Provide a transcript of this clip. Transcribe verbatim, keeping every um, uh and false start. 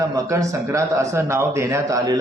मकर संक्रांत असं नाव देण्यात आलेलं.